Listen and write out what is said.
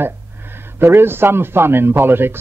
There is some fun in politics.